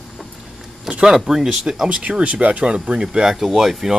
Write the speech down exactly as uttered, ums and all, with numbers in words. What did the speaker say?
I was trying to bring this thing, I was curious about trying to bring it back to life, you know.